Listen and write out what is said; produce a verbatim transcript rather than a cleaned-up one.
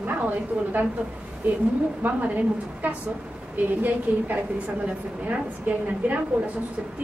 De esto, por lo tanto, eh, vamos a tener muchos casos eh, y hay que ir caracterizando la enfermedad, así que hay una gran población susceptible.